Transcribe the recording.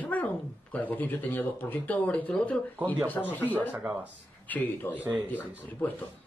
Llamaron con la cuestión, yo tenía dos proyectores, esto, lo otro. Con diapositivas sacabas. Sí, todo diapositivas, por supuesto.